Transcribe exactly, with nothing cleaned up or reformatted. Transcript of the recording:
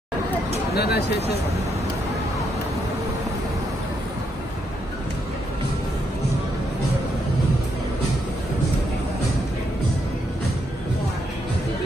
那那先先。